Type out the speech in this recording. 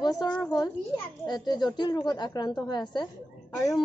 বছৰ হ'ল এইটো জটিল ৰোগত আক্ৰান্ত হৈ আছে আৰু।